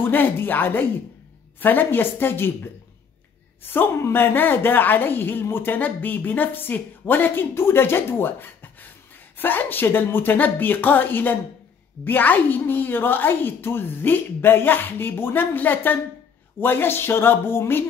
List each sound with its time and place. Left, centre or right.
0.0 s a woman's voice: left